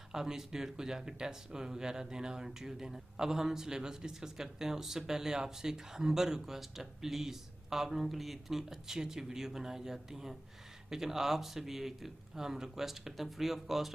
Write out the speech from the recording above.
आपने इस डेट को जाकर टेस्ट वगैरह देना और इंटरव्यू देना। अब हम सिलेबस डिस्कस करते हैं। उससे पहले आपसे एक हम्बल रिक्वेस्ट है, प्लीज़, आप लोगों के लिए इतनी अच्छी अच्छी वीडियो बनाई जाती हैं, लेकिन आपसे भी एक हम रिक्वेस्ट करते हैं, free of cost.